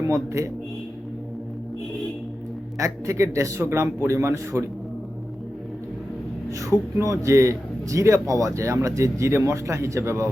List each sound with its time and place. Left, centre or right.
0.0 s a man's voice: right
2.7 s a man's voice: right
7.0 s a man's voice: right